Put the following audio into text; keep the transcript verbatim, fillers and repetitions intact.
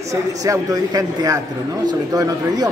Se, se autodirija en teatro, ¿no? Sobre todo en otro idioma.